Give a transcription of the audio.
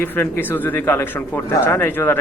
Different কিছু যদি collection করতে চান, এই জুতাটা।